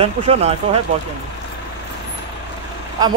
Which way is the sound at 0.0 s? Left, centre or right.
Centre.